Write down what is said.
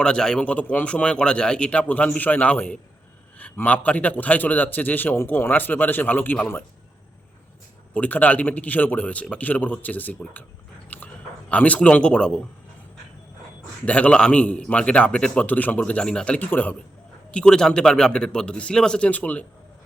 করা যায় এবং কত কম সময়ে করা যায়, এটা প্রধান বিষয় না হয়ে মাপকাঠিটা কোথায় চলে যাচ্ছে যে সে অঙ্ক অনার্স পেপারে সে ভালো কি ভালো নয়। পরীক্ষাটা আলটিমেটলি কিসের উপরে হয়েছে বা কিসের উপর হচ্ছে এসএসসির পরীক্ষা। আমি স্কুলে অঙ্ক পড়াবো, দেখা গেল আমি মার্কেটে আপডেটেড পদ্ধতি সম্পর্কে জানি না, তাহলে কী করে হবে? কী করে জানতে পারবে আপডেটেড পদ্ধতি? সিলেবাসে চেঞ্জ করলে।